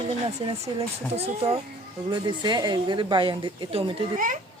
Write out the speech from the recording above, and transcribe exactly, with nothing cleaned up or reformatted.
নাসি নাসি ছোট ছোট ওগুলো দিছে, এগুলো বায়ান টমেটো।